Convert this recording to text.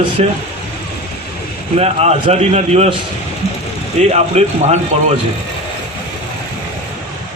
છે અને આ આઝાદીના દિવસ એ આપણો એક મહાન પર્વ છે.